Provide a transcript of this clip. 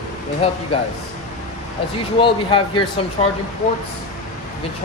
May help you guys. As usual, we have here some charging ports. You can